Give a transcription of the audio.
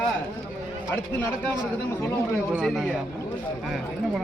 அடுத்து நடக்காம இருக்குது நம்ம சொல்ல ஒரு செய்தியை.